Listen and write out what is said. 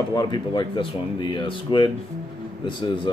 A lot of people like this one, the squid. This is